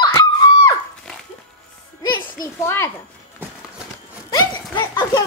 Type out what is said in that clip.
Forever! Literally forever. Okay.